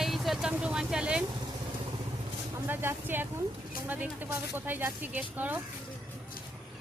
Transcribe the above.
Welcome to my channel. আমরা যাচ্ছি এখন, তোমরা দেখতে পাবে কোথায় যাচ্ছি, গেস করো।